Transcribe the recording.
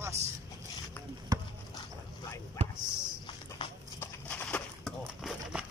Bass. Flying bass. Oh.